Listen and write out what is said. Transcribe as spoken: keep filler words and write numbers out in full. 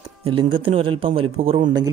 ലിംഗത്തിന് ഒരൽപ്പം വലിപ്പക്കുറവുണ്ടെങ്കിൽ.